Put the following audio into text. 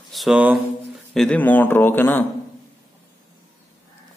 So ఇది motor, ఓకేనా.